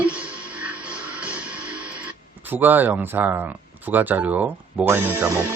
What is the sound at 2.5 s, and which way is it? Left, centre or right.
Speech, centre.